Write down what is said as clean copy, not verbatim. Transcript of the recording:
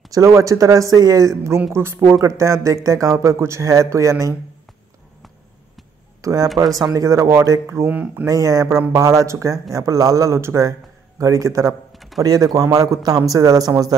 चलो अच्छी तरह से ये रूम को एक्सप्लोर करते हैं, देखते हैं कहाँ पर कुछ है तो या नहीं। तो यहाँ पर सामने की तरफ और एक रूम नहीं है, यहाँ पर हम बाहर आ चुके हैं। यहाँ पर लाल लाल हो चुका है घड़ी की तरफ। और ये देखो हमारा कुत्ता हमसे ज़्यादा समझदार।